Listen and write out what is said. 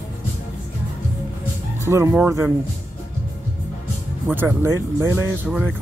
It's a little more than, what's that, Lele's or what do they